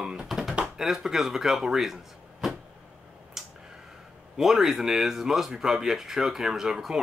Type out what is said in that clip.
And it's because of a couple reasons. One reason is most of you probably got your trail cameras over corn.